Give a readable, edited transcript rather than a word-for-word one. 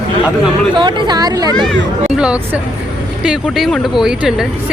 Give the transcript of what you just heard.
അത് നമ്മൾ ഫോട്ടോ സാരില്ല കേട്ടോ. ബ്ലോഗ്സ് ടീക്കുട്ടിയും കൊണ്ട് പോയിട്ടുണ്ട്.